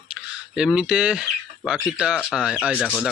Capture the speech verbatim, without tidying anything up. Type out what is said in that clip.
এমনিতে পাখিটা আয় আয় দেখো।